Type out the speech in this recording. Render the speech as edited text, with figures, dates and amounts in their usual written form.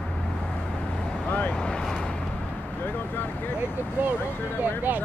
All right. They're gonna try to catch it. Take the throw. Make sure that we're.